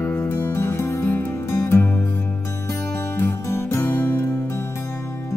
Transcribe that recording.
(no speech)